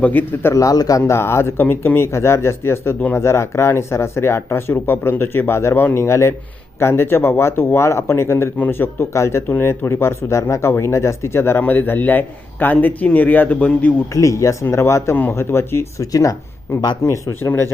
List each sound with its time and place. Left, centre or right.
0.0 s a man's voice: left
0.5 s a man's voice: left
1.1 s speech: left
1.5 s speech: left
2.1 s speech: left
8.5 s a man's voice: left
9.0 s speech: left
11.6 s a man's voice: left
14.1 s speech: left
14.6 s speech: left
16.0 s speech: left